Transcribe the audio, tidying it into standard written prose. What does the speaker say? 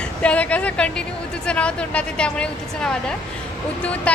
ते आता कसं कंटिन्यू उतूचं नाव तोंडात आहे, त्यामुळे उतूचं नाव आलं. उतू.